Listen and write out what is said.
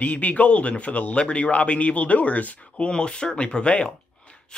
Be golden for the liberty-robbing evildoers who will most certainly prevail.